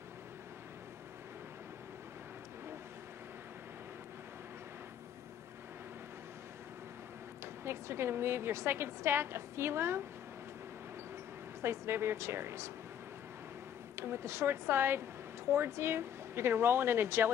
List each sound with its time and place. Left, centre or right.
7.6 s speech: right
11.6 s speech: right
13.9 s speech: right